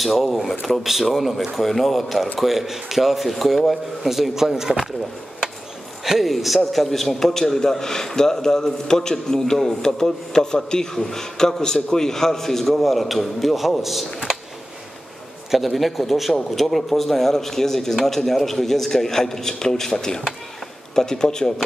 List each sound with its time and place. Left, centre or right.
0.0 s a man's voice: centre
6.0 s a man's voice: centre
15.5 s a man's voice: centre; by 21.5 s left